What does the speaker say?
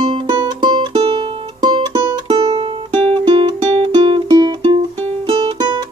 (no speech)